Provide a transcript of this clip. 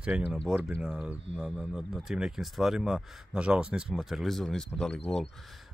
Htenju, na borbi, na tim nekim stvarima. Nažalost, nismo materializovali, nismo dali gol.